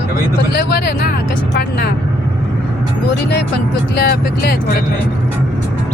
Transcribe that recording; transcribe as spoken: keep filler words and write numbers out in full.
पण लय वर आहे ना, कसे पाडणार? बोरी नाही, पण पिकल्या पिकल्या आहे थोड्या थोड्या.